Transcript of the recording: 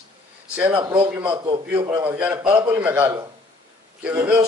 Σε ένα πρόβλημα το οποίο πραγματικά είναι πάρα πολύ μεγάλο. Και βεβαίως.